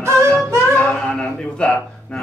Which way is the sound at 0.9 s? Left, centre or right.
Centre.